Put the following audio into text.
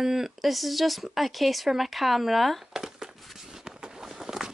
This is just a case for my camera.